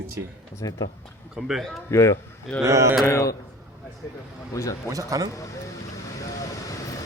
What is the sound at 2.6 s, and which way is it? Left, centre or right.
Speech, right.